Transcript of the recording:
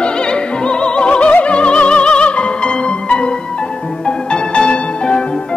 (no speech)